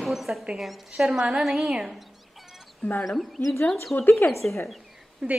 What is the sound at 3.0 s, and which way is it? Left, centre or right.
A woman's voice, centre.